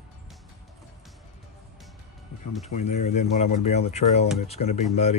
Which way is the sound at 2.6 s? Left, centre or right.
Centre.